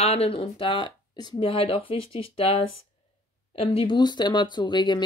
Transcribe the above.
Und da ist mir halt auch wichtig, dass die Booster immer zu regelmäßigen